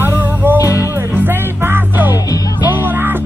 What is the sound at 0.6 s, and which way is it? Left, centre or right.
Music, left.